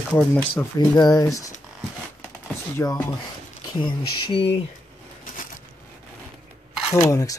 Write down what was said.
Recording myself for you guys so y'all can see. Oh, I'm excited.